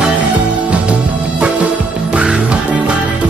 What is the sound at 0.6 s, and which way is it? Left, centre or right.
Music, right.